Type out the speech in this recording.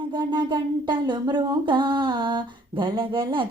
గణ గంటలు మ్రోగా గలగల.